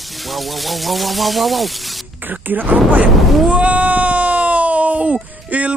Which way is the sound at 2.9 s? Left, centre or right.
Right.